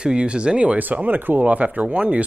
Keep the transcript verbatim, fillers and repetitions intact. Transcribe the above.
Two uses anyway, so I'm gonna cool it off after one use.